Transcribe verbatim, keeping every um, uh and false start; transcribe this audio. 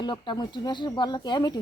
লোকটা মিঠুন এসে বললো কি, "এ মিঠুন।